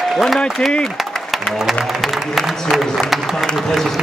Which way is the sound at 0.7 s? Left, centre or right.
Centre.